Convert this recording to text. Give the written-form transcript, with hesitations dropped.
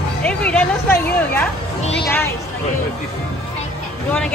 Avery, that looks like you, yeah? Big eyes, like you. You wanna